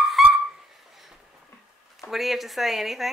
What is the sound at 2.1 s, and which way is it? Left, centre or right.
Speech, centre.